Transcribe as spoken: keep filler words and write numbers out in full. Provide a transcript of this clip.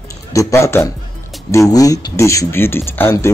The pattern, the way they should build it, and the